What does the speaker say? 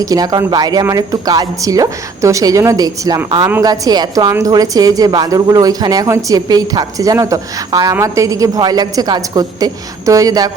কিনা, কারণ বাইরে আমার একটু কাজ ছিল, তো সেই জন্য দেখছিলাম। আম গাছে এত আম ধরেছে যে বাঁদরগুলো ওইখানে এখন চেপেই থাকছে জানো তো। আর আমার তো এইদিকে ভয় লাগছে কাজ করতে। তো এই যে দেখো।